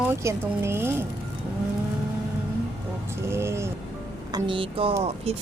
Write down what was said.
เขียนตรงนี้ โอเค อันนี้ก็พิ